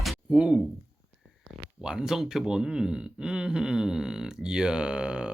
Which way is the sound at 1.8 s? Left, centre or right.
Centre.